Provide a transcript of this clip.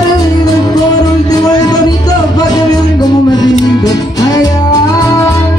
Y por último el torito pa' que vean cómo me pinto. Ay, ay.